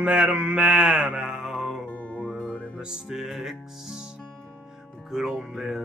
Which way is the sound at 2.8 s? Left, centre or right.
Centre.